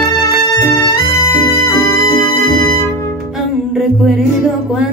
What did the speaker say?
Aún recuerdo cuando.